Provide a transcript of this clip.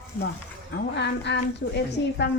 บ่เอาอ่านอ่านสู่ FC ฟัง